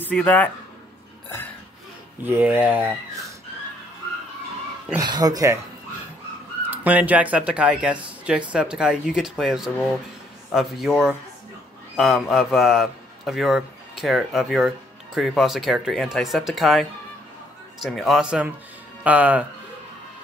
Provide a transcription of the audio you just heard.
See that? Yeah. Okay. And Jacksepticeye, I guess Jacksepticeye, you get to play as the role of your creepypasta character Antisepticeye. It's gonna be awesome.